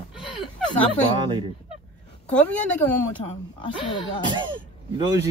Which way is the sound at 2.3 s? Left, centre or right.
Centre.